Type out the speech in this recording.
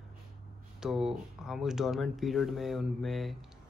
तो हम उस डॉर्मेंट पीरियड में उनमें।